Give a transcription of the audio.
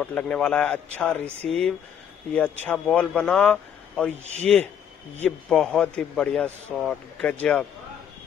लगने वाला है। अच्छा रिसीव, ये अच्छा बॉल बना और ये बहुत ही बढ़िया शॉट, गजब।